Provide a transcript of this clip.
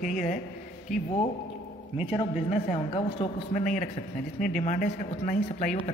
यही है कि वो nature of business है उनका, वो स्टॉक उसमें नहीं रख सकते हैं, जितनी डिमांड है सिर्फ उतना ही सप्लाई वो।